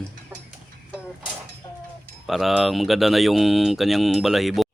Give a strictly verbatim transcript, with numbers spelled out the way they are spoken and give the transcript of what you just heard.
Parang maganda na yung kanyang balahibo.